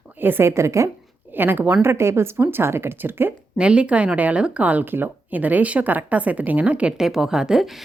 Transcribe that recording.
சேர்த்துருக்கேன். எனக்கு 1.5 table spoon சாறு கிடச்சிருக்கு. நெல்லிக்காயினுடைய அளவு 1/4 கிலோ. இந்த ரேஷியோ கரெக்டாக சேர்த்துட்டிங்கன்னா கெட்டே போகாது.